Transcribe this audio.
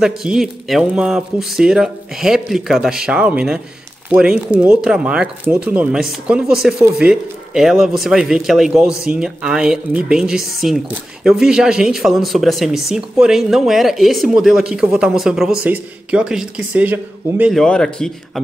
Daqui é uma pulseira réplica da Xiaomi, né? Porém com outra marca, com outro nome. Mas quando você for ver ela, você vai ver que ela é igualzinha à Mi Band 5. Eu vi já gente falando sobre a CM5, porém não era esse modelo aqui que eu vou estar mostrando para vocês, que eu acredito que seja o melhor aqui, a